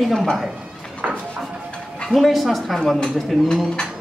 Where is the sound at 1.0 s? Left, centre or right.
Right.